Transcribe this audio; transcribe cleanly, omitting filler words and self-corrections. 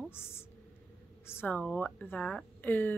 So that is.